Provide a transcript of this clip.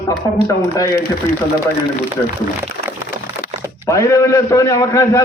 తప్పకుండా ఉంటాయి అని చెప్పి ఈ సందర్భంగా నేను గుర్తు చేస్తున్నాను. పైరవీలతోని అవకాశాలు.